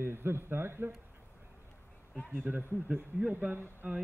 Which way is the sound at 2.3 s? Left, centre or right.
Right.